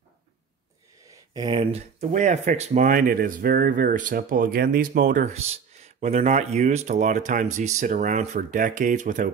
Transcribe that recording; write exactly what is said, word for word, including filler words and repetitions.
And the way I fixed mine, it is very, very simple. Again, these motors, when they're not used, a lot of times these sit around for decades without